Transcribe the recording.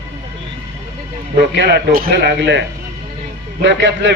डोक्याला डोकं लागलं, डोक्यातलं.